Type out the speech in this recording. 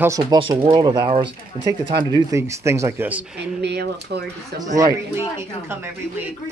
Hustle bustle world of ours and take the time to do things like this. And mail a card to somebody. Right. Every week, you can come every week.